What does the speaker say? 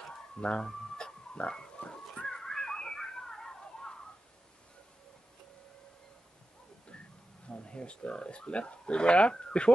9, 9. And here's the Espelette we were at before.